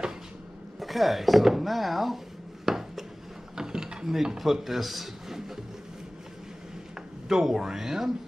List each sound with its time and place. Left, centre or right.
0.7 s speech: centre
2.6 s chopping: centre
3.5 s a sound: centre
7.2 s speech: centre